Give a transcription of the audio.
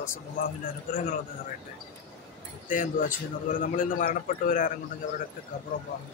ദിവസം അള്ളാഹുവിന്റെ അനുഗ്രഹങ്ങൾ വന്ന് നിറയട്ടെ. പ്രത്യേകം ദുആ ചെയ്യുന്നു. അതുപോലെ നമ്മളിൽ നിന്ന് മരണപ്പെട്ടവരാരെങ്കിലും ഉണ്ടെങ്കിൽ അവരുടെയൊക്കെ ഖബർ അള്ളാഹു.